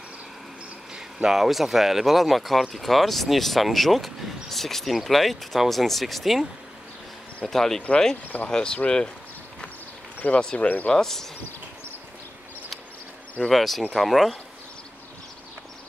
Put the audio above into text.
Now is available at McCarthy Cars, Nissan Juke, 16 plate, 2016, metallic grey. Car has rear privacy rear glass, reversing camera.